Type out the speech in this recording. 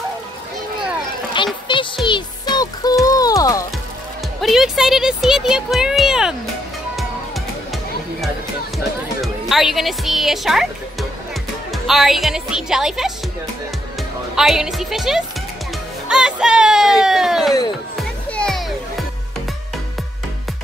And fishies, so cool. What are you excited to see at the aquarium? Are you going to see a shark? Are you going to see jellyfish? Are you going to see fishes? Awesome!